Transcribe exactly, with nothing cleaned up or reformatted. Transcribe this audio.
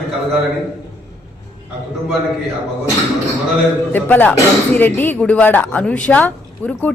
కలగాలని, ఆ కుటుంబానికి ఆ భగవంతుడు మనలేని తిప్పల వంశీరెడ్డి, గుడివాడ అనూష, ఉరుకు.